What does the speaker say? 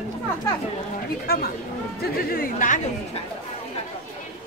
你看嘛，这一拿就是全。